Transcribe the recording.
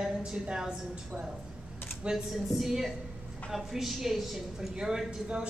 2012. With sincere appreciation for your devotion.